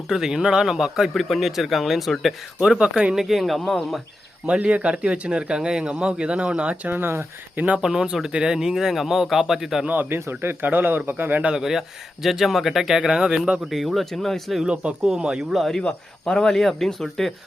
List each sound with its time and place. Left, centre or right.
0.1 s speech: centre
2.6 s speech: centre
3.2 s speech: centre
4.4 s speech: right
6.8 s speech: right
7.8 s speech: centre
9.8 s speech: right
10.1 s speech: right
11.5 s speech: centre
13.7 s speech: centre
14.6 s speech: centre
15.6 s speech: centre